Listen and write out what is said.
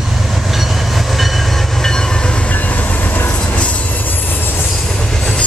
(no speech)